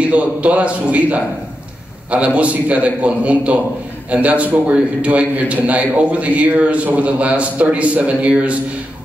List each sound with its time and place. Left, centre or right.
0.0 s a man's voice: right